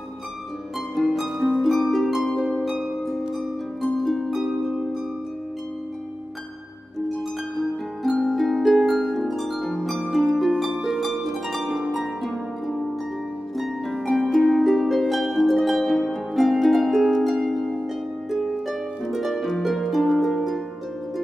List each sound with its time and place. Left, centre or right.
1.0 s harp: centre
2.6 s harp: centre
3.8 s harp: centre
7.5 s harp: centre
14.1 s harp: centre